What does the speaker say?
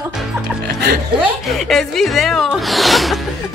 Es video.